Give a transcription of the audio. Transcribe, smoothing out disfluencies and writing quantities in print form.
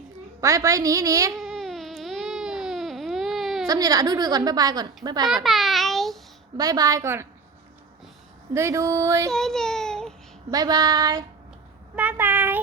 ไปไปหนีหนี สำเร็จละดุยดุยก่อน บ๊ายบายก่อน บ๊ายบายก่อน บ๊ายบาย บ๊ายบายก่อน ดุยดุย บ๊ายบาย บ๊ายบาย